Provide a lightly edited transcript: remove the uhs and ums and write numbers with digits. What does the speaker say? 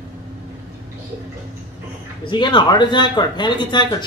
Is he getting a heart attack or a panic attack or